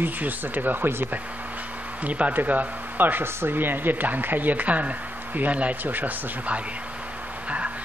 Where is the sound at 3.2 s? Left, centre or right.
Right.